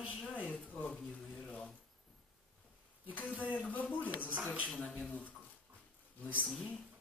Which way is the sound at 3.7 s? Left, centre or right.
Left.